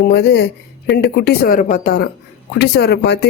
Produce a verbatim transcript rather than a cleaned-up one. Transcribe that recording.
போது ரெண்டு குட்டி சுவரை பார்த்தாராம். குட்டி சுவரை பார்த்து.